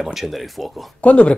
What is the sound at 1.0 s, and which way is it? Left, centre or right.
Speech, left.